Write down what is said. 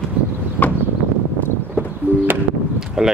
I